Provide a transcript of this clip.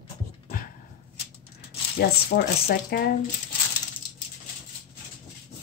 Just for a second.